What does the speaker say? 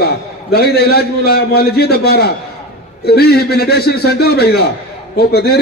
د هغې د علاج معالجې دپاره ریهبیلیټیشن سنټر به دا او په دې.